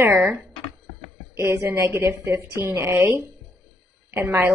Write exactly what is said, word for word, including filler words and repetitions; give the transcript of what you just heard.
Is a negative fifteen A, and my